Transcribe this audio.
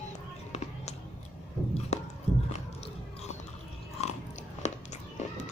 (no speech)